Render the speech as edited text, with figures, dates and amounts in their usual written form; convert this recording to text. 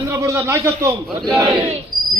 చంద్రబాబు గారి నాయకత్వం.